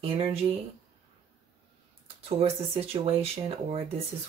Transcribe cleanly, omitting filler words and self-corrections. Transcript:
energy towards the situation, or this is